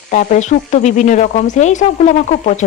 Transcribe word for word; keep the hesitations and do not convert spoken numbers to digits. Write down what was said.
তারপরে শুক্তো বিভিন্ন রকম, সেই সবগুলো আমার খুব পছন্দ।